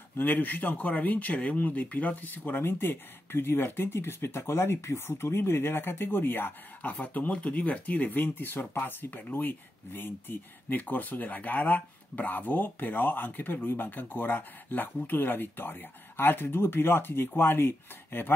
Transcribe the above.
Non è riuscito ancora a vincere, è uno dei piloti sicuramente più divertenti, più spettacolari, più futuribili della categoria. Ha fatto molto divertire, 20 sorpassi per lui, 20 nel corso della gara. Bravo, però anche per lui manca ancora l'acuto della vittoria. Altri due piloti dei quali